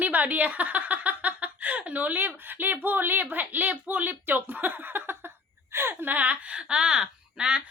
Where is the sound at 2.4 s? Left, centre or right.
Right.